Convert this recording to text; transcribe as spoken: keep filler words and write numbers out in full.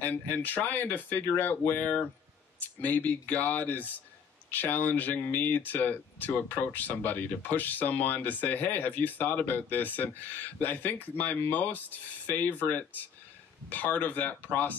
And, and trying to figure out where maybe God is challenging me to, to approach somebody, to push someone, to say, hey, have you thought about this? And I think my most favorite part of that process